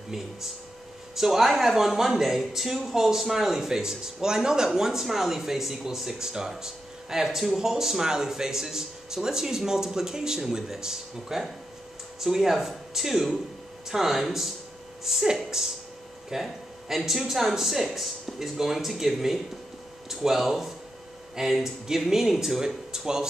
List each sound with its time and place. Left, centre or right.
1.1 s speech: centre